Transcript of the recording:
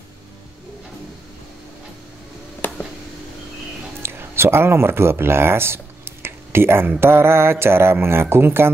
Soal nomor 12, di antara cara mengagungkan